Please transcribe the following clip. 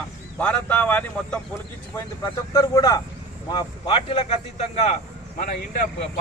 భారతావాన్ని మొత్తం పులికించిపోయింది. ప్రతి ఒక్కరు కూడా మా పార్టీలకు అతీతంగా మన ఇండియా.